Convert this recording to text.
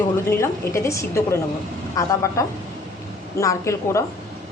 হলুদ নিলাম, এটা দিয়ে সিদ্ধ করে নেবো। আদা বাটা, নারকেল কোড়া।